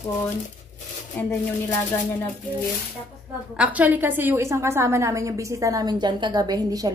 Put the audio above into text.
And then yung nilaga niya na beef. Actually, kasi yung isang kasama namin, yung bisita namin dyan kagabi, hindi siya